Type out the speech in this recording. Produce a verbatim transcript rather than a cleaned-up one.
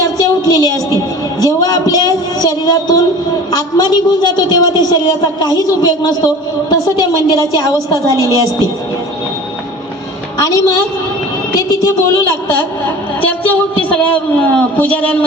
चर्चा उठलेली असते. जेव्हा आपल्या शरीरातून आत्मा निघून जातो तेव्हा त्या शरीराचा काहीच उपयोग नसतो, तसं त्या मंदिराची अवस्था झालेली असते. आणि मग ते तिथे बोलू लागतात, चर्चा उठते सगळ्या अं, पुजाऱ्यांमध्ये.